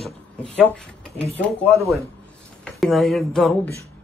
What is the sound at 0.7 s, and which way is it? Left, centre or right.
Speech, centre.